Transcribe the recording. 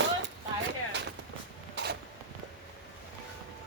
ตายเนี่ย